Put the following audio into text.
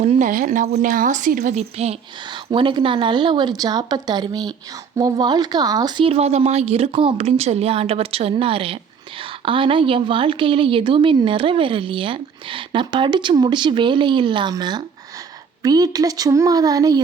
முன்ன நான் உன்னை ஆசீர்வதிப்பேன், உனக்கு நான் நல்ல ஒரு ஜாப்பை தருவேன், உன் வாழ்க்கை ஆசீர்வாதமாக இருக்கும் அப்படின்னு சொல்லி ஆண்டவர் சொன்னார். ஆனால் என் வாழ்க்கையில் எதுவுமே நிறைவேறலையே. நான் படித்து முடித்து வேலை இல்லாமல் வீட்டில் சும்மா தானே.